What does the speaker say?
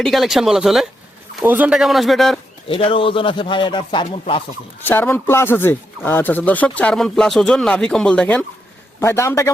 Collection বলা চলে। ওজনটা কেমন আসবে এটার? এটারও ওজন আছে ভাই, এটার 4 মণ প্লাস আছে। 4 মণ প্লাস আছে। আচ্ছা আচ্ছা দর্শক, 4 মণ প্লাস ওজন, নাভি কম্বল দেখেন। ভাই দামটা কেমন?